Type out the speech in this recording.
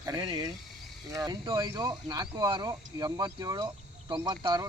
ಹೇಳಿ ಹೇಳಿ. 85468796.